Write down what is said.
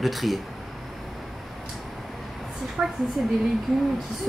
Le trier. Si je crois que c'est des légumes qui se